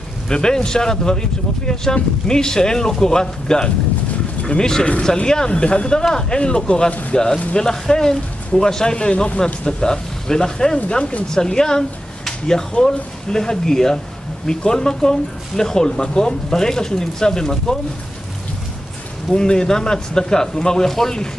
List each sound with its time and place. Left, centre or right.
0.3 s speech: centre
6.9 s speech: left
7.5 s speech: centre
9.1 s speech: left
9.7 s speech: centre
12.3 s a sound: centre
12.8 s speech: centre
19.3 s speech: centre